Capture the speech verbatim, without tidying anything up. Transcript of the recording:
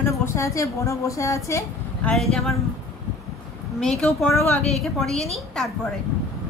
বসে আছে, বোনও বসে আছে। আর এই যে আমার মেয়েকেও পড়াবো, আগে একে পড়িয়ে নিই তারপরে।